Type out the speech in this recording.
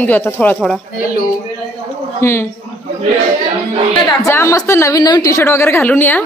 घेऊ आता थोडा थोडा. जा मस्त नवीन नवीन टी शर्ट वगैरे घालून या.